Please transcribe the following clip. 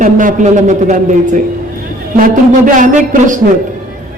त्यांना आपल्याला मतदान द्यायचंय. लातूरमध्ये अनेक प्रश्न आहेत.